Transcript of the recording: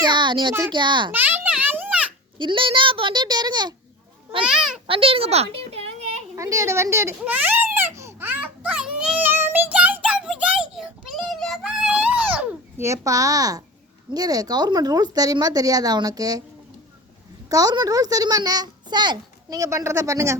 நீ வச்சிருக்கியா? இல்லைன்னா அப்போ வண்டி விட்டு இறங்கு. வண்டி எடுங்கப்பா, வண்டி எடு, வண்டி எடு. ஏப்பா இங்கே கவர்மெண்ட் ரூல்ஸ் தெரியுமா தெரியாதா உனக்கு? கவர்மெண்ட் ரூல்ஸ் தெரியுமா என்ன? சார் நீங்கள் பண்ணுறத பண்ணுங்க.